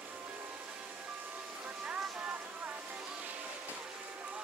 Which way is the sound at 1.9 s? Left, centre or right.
Right.